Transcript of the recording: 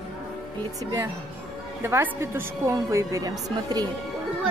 Или тебе... Давай с петушком выберем, смотри.